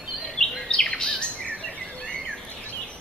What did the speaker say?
(no speech)